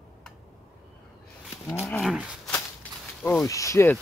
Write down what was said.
Oh shit.